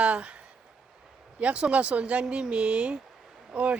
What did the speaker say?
약손가수 원장님이 올.